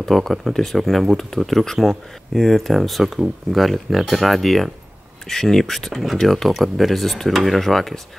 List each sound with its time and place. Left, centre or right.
0.0 s speech: centre